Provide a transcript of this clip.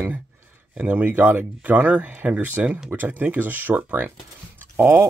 And then we got a Gunnar Henderson, which I think is a short print. All